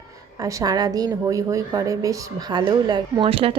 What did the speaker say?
আর সারাদিন হই হই করে, বেশ ভালোও লাগে। মশলাটা।